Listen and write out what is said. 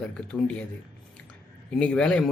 தூண்டியது. இன்னைக்கு வேலையை.